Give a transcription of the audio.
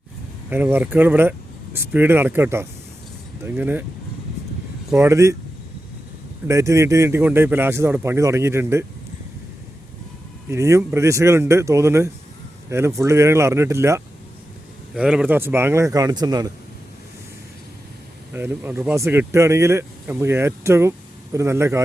അങ്ങനെ വർക്കുകൾ ഇവിടെ സ്പീഡ് നടക്കുക കേട്ടോ. അതങ്ങനെ കോടതി ഡേറ്റ് നീട്ടി നീട്ടിക്കൊണ്ടേ ഇപ്പോൾ ലാസ്റ്റ് അവിടെ പണി തുടങ്ങിയിട്ടുണ്ട്. ഇനിയും പ്രതീക്ഷകളുണ്ട് തോന്നുന്നു. ഏതായാലും ഫുള്ള് വിവരങ്ങൾ അറിഞ്ഞിട്ടില്ല. ഏതായാലും ഇവിടുത്തെ കുറച്ച് ഭാഗങ്ങളൊക്കെ കാണിച്ചെന്നാണ്. ഏതായാലും അണ്ടർപാസ് കിട്ടുകയാണെങ്കിൽ നമുക്ക് ഏറ്റവും ഒരു നല്ല കാര്യം.